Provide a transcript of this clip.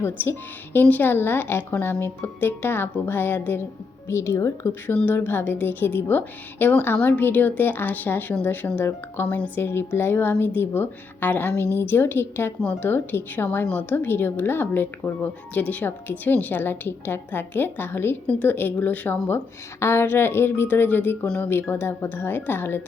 হচ্ছি। ইনশাআল্লাহ এখন আমি প্রত্যেকটা আপু ভাইয়াদের ভিডিও খুব সুন্দরভাবে দেখে দিব এবং আমার ভিডিওতে আসা সুন্দর সুন্দর কমেন্টসের রিপ্লাইও আমি দিব। আর আমি নিজেও ঠিকঠাক মতো ঠিক সময় মতো ভিডিওগুলো আপলোড করব। যদি সব কিছু ইনশাআল্লাহ ঠিকঠাক থাকে তাহলেই কিন্তু এগুলো সম্ভব। আর এর ভিতরে যদি কোনো বিপদ আপদ হয় তাহলে।